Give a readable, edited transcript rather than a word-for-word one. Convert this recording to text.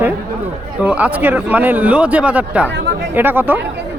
তো আজকের মানে লো যে বাজারটা, এটা কত?